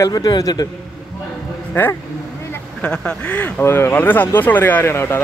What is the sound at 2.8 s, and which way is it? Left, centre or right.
Speech, centre.